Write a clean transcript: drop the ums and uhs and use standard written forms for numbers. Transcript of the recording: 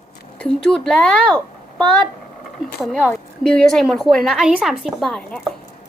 ถึงจุดแล้ว เปิด ผลไม่ออก บิวจะใส่หมดขวดเลยนะ อันนี้ 30 บาทเนี่ย